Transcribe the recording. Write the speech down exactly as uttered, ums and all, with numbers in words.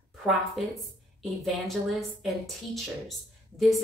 prophets, evangelists, and teachers. This